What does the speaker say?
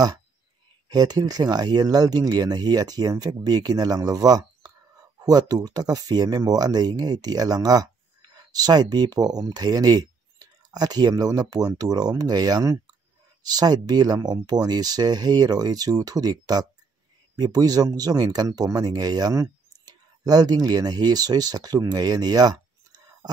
He thil thlengah hian Laldingliana hi a thiam vek bikin a lang lova, huat tur taka fiam emaw a nei ngei tih a lang a, side B pawh awm thei a ni. A thiam lohna puan tur a awm ngei ang. Side B lam awm pawh ni se hei erawh hi chu thu dik tak, mipui zawng zawngin kan pawm a ni ngei ang. Laldingliana hi sawisak hlum ngei a ni a.